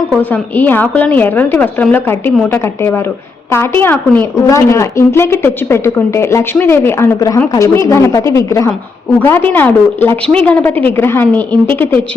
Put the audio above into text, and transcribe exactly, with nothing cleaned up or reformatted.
కోసం ఈ ఆకులను ఎర్రటి వస్త్రంలో కట్టి మూట కట్టేవారు. తాటి ఆకుని ఉగాది ఇంట్లోకి తెచ్చి పెట్టుకుంటే లక్ష్మీదేవి అనుగ్రహం కలుగుతుంది. గణపతి విగ్రహం. ఉగాది నాడు లక్ష్మీ గణపతి విగ్రహాన్ని ఇంటికి తెచ్చి.